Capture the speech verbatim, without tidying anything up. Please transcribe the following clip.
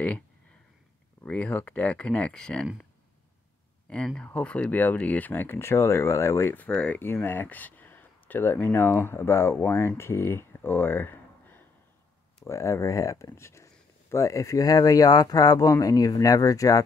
Rehook that connection and hopefully be able to use my controller while I wait for Emax to let me know about warranty or whatever happens. But if you have a yaw problem and you've never dropped